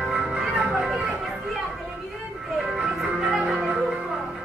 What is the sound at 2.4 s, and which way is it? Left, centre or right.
Music, centre.